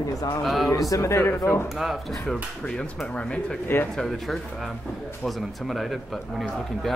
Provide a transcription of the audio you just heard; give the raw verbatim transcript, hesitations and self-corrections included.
His arms, were you Uh, I was, I felt, I intimidated at all? felt, no, I just feel pretty intimate and romantic, Yeah. to tell you the truth. Um, wasn't intimidated, but when he was looking down.